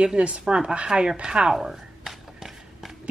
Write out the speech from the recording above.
Forgiveness from a higher power.